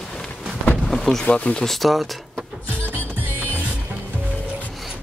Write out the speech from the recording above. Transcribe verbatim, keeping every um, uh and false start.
A push button to start.